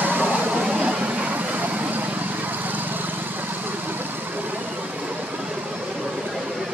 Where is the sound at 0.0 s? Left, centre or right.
Right.